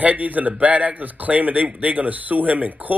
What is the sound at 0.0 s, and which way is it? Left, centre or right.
A man's voice, right.